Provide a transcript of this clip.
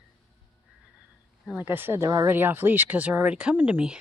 And like I said, they're already off leash because they're already coming to me.